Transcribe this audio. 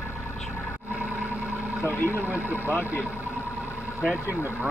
So even with the bucket catching the